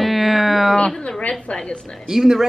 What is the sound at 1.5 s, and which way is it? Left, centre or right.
Speech, left.